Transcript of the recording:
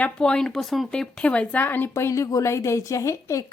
या पॉईंटपासून टेप ठेवायचा आणि पहिली गोलाई द्यायची आहे.